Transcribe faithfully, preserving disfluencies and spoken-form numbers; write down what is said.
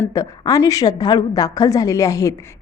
आणि श्रद्धाळू दाखल झालेले आहेत.